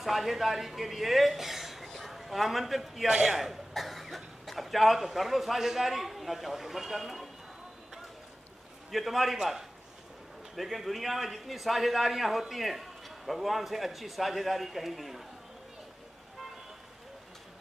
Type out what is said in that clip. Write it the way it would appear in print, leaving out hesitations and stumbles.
साझेदारी के लिए आमंत्रित किया गया है। अब चाहो तो कर लो साझेदारी, ना चाहो तो मत करना, ये तुम्हारी बात। लेकिन दुनिया में जितनी साझेदारियां होती हैं, भगवान से अच्छी साझेदारी कहीं नहीं होती।